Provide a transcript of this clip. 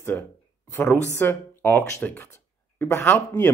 Von Russen angesteckt. Überhaupt niemand.